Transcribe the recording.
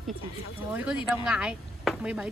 Thôi có gì đâu ngại. 17.